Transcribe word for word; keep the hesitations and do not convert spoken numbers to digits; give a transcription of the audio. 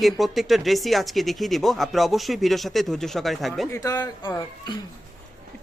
প্রত্যেকটা ড্রেসই আজকে দেখিয়ে দিব, আপনারা অবশ্যই ভিডিওর সাথে ধৈর্য সহকারে থাকবেন। এটা।